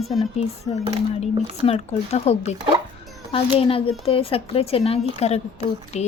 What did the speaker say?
ಸಣ್ಣ ಪೀಸಾಗಿ ಮಾಡಿ ಮಿಕ್ಸ್ ಮಾಡ್ಕೊಳ್ತಾ ಹೋಗಬೇಕು. ಹಾಗೆ ಏನಾಗುತ್ತೆ, ಸಕ್ಕರೆ ಚೆನ್ನಾಗಿ ಕರಗುತ್ತೆ ಒಟ್ಟಿಗೆ.